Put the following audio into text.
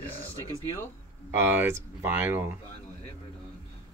Is this stick and peel? It's vinyl. Vinyl, eh? Right on.